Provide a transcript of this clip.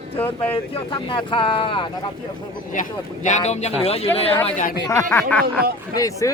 เชิญไปเที่ยวถ้ำนาคานะครับที่อำเภอบึงโขงจังหวัดบึงกาฬ ยาดมยังเหลืออยู่เลยเอามาจากนี่ นี่ซื้อ